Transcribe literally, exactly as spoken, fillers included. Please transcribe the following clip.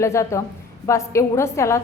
जातं. बस एवढंच त्याला.